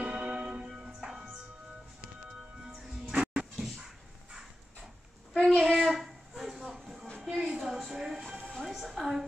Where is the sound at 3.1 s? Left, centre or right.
Centre.